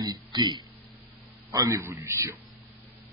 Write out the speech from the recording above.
En évolution.